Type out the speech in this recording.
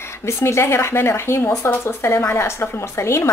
بسم الله الرحمن الرحيم، والصلاة والسلام على أشرف المرسلين.